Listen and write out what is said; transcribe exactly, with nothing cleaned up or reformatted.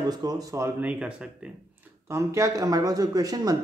उसको सॉल्व नहीं कर सकते। तो हम क्या, हमारे पास जो इक्वेशन बनती।